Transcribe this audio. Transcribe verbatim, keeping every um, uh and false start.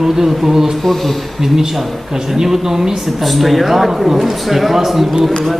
Проводили по велоспорту, відмічали. Каже, ні в одному місці так не грамотно Стояли кругом, все і класно не було проведено.